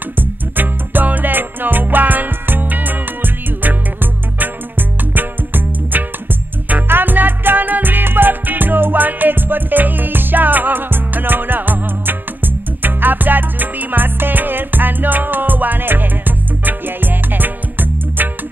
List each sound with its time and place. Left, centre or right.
0.2 s music: right